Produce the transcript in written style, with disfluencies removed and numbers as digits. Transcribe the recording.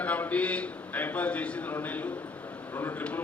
Committee timepass చేసింది 2 నెలలు, 2 ట్రిప్పులు.